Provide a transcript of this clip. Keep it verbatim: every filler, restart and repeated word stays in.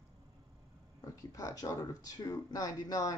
Rookie patch auto to two ninety-nine.